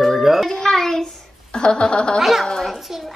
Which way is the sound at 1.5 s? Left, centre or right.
Left.